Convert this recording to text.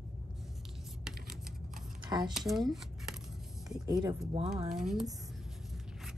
Passion, the Eight of Wands.